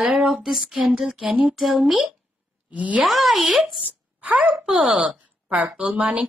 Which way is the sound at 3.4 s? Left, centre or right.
Centre.